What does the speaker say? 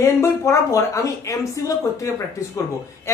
Main বই পড়ার পর আমি এমসিকিউ গুলো কোথেকে প্র্যাকটিস করব?